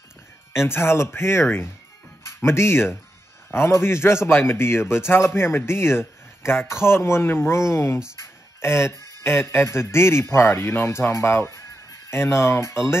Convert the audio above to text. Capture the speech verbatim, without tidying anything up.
And Tyler Perry, Madea. I don't know if he's dressed up like Madea, but Tyler Perry Madea got caught in one of them rooms at at, at the Diddy party, you know what I'm talking about? And um,